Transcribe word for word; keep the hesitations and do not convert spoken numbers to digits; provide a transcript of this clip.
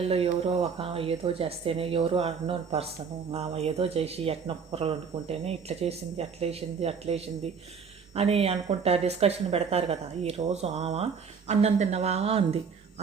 ఎవరో ఒక ఆమె ఏదో చేస్తేనే, ఎవరో అన్నోన్ పర్సన్ ఆమె ఏదో చేసి ఎట్నో కూరలు వండుకుంటేనే ఇట్లా చేసింది, అట్లా వేసింది, అట్లా వేసింది అని అనుకుంటా డిస్కషన్ పెడతారు కదా. ఈరోజు ఆమె అన్నం తిన్నవా అంది.